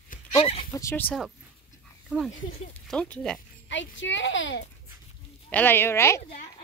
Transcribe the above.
Oh, watch yourself. Come on. Don't do that. I tripped. Bella, you alright?